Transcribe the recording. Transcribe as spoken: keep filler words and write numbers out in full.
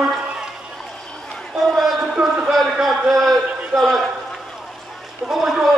Om de punten veilig gaan te stellen. Gevolgd door.